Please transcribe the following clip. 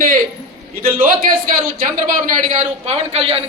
ఇది లోకేష్ గారు, చంద్రబాబు నాయుడు గారు, పవన్ కళ్యాణ్.